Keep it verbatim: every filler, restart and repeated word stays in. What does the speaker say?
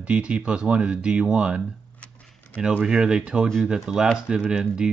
D T plus one is D one. And over here they told you that the last dividend, D.